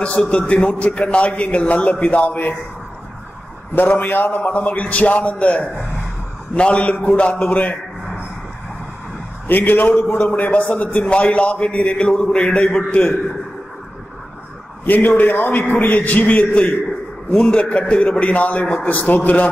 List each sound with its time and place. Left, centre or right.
0.0 s a man's voice: left
3.7 s a man's voice: left
9.5 s a man's voice: left
14.9 s a man's voice: left